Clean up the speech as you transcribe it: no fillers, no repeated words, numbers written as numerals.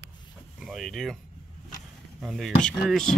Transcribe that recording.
And all you do, undo your screws.